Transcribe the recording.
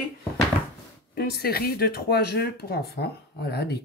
Une série de 3 jeux pour enfants. Voilà, des